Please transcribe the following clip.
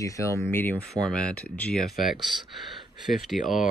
Fujifilm medium format GFX 50R.